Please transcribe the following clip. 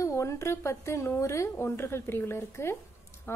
1, 10, 100 ஒன்றுகள் பிரிவில் இருக்கு.